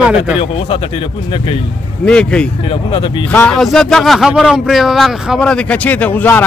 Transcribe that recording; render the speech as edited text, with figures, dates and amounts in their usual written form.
خو اوس ته ټلیفون نه کوي. نه کوي. ټلیفون ته بیخي. زه دغه خبره هم پرېږده، دغه خبره د کچې ته ګزاره.